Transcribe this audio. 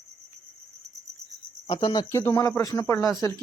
आता नक्की तुम्हाला प्रश्न पडला असेल की.